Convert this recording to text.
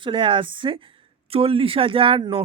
চলে আসছে 40,900।